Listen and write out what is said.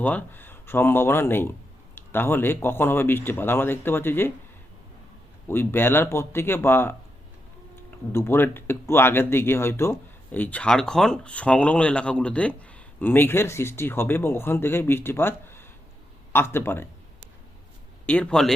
হওয়ার সম্ভাবনা নেই। তাহলে কখন হবে বৃষ্টিপাত? আমরা দেখতে পাচ্ছি যে ওই বেলার পর থেকে বা দুপুরের একটু আগের দিকে হয়তো এই ঝাড়খণ্ড সংলগ্ন এলাকাগুলোতে মেঘের সৃষ্টি হবে এবং ওখান থেকে বৃষ্টিপাত আসতে পারে। এর ফলে।